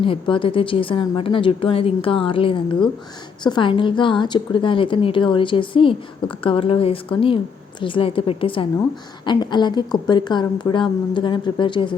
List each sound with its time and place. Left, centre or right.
0.0 s a woman's voice: centre